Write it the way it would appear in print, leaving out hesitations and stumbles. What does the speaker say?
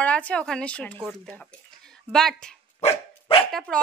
আছে, ওখানে শুট করতে হবে। বাট একটা।